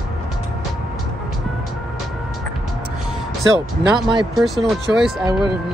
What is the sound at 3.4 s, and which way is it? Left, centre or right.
Speech, centre.